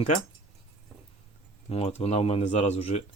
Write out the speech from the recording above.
От, вона в мене зараз вже.